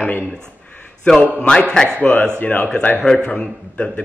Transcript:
I mean, so my text was, you know, because I heard from the